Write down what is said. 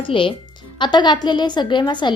आता घातलेले सगळे मसाले.